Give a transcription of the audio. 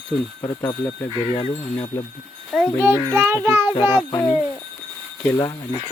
परत आपल्या आपल्या घरी आलो आणि आपल्या बैलांसाठी चारा पाणी केला आणि.